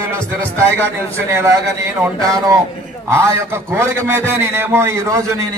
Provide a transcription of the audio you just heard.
స్థిరస్థాయిగా నిల్చునేలాగా నేను ఉంటాను. ఆ యొక్క కోరిక మీదే నేనేమో ఈ రోజు నేను.